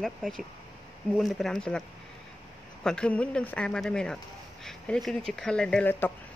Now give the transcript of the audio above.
លឹកប្រហែលជា4ទៅ5សន្លឹកគាត់ឃើញមួយនឹងស្អាតបាត់ហើយមែនអត់?ហើយនេះគឺជា calendar លើតុ។